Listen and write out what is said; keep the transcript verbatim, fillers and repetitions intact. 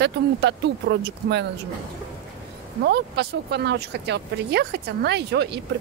Эту мутату Project Management. Но поскольку она очень хотела приехать, она ее и.